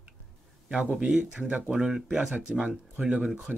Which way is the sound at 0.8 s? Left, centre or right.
Right.